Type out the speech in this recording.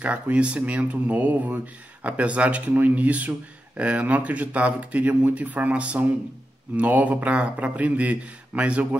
Conhecimento novo, apesar de que no início não acreditava que teria muita informação nova para aprender, mas eu